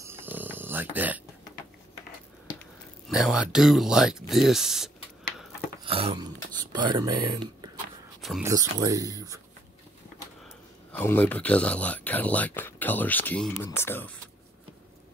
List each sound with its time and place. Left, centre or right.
0.0 s snoring: centre
2.6 s speech: centre
5.9 s a sound: right
6.7 s speech: centre
8.2 s a sound: centre
8.5 s speech: centre
10.9 s speech: centre